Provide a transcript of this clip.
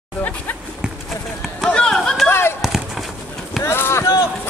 Vai!